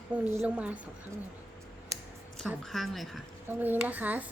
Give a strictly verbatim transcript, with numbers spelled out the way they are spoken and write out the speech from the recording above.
ตรงนี้ลงมาสองข้างเลย สองข้างเลยค่ะ ตรงนี้นะคะ